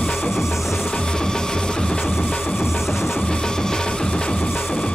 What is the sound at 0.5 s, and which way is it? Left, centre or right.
Music, centre.